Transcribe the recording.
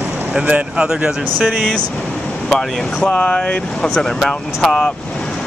And then other desert cities, Bonnie and Clyde, what's on their mountaintop.